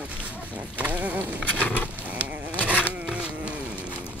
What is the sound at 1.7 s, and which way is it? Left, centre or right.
Wild animals, left.